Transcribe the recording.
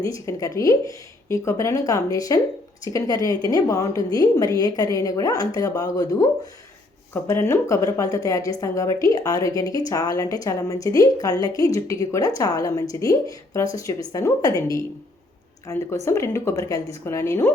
Chicken curry. ఈ కొబ్బరన్నం combination chicken curry అయితేనే బాగుంటుంది. మరి ఏ కర్రీ అయినా కూడా అంతగా బాగోదు. కొబ్బరన్నం కొబ్బరి పాలతో తయారు చేస్తాం కాబట్టి ఆరోగ్యానికి చాలా అంటే చాలా మంచిది. కళ్ళకి జుట్టుకి కూడా చాలా మంచిది. ప్రాసెస్ చూపిస్తాను పదండి. అందుకోసం 2 కొబ్బరికాయలు తీసుకున్నాను నేను.